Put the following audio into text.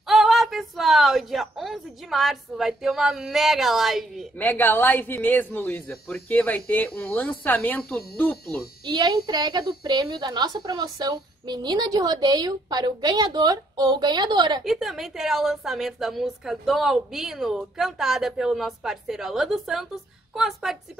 Olá, pessoal! Dia 11 de março vai ter uma mega live. Mega live mesmo, Luísa, porque vai ter um lançamento duplo. E a entrega do prêmio da nossa promoção Menina de Rodeio para o ganhador ou ganhadora. E também terá o lançamento da música Dom Albino, cantada pelo nosso parceiro Allan dos Santos, com as participações